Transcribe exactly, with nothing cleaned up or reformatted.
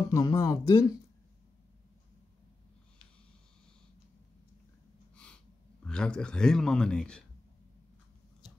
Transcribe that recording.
Normaal dun. Ruikt echt helemaal naar niks.